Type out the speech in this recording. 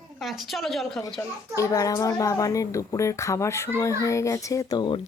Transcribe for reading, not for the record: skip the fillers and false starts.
আচ্ছা চলো জল খাবো, চলো। এবার আমার বাবানের দুপুরের খাবার সময় হয়ে গেছে, তো ওর।